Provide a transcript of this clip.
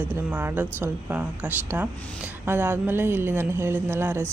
ಮಾಡೋದು ಸ್ವಲ್ಪ ಕಷ್ಟ. ಅದಾದಮೇಲೆ ಇಲ್ಲಿ ನಾನು ಹೇಳಿದ್ನಲ್ಲ.